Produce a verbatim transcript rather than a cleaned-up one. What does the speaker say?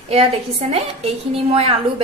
এয়া দেখিছেনে, এইখিনি মই আলু।